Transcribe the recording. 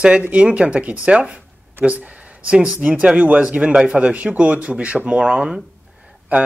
Said in Kentucky itself, because since the interview was given by Father Hewko to Bishop Moran,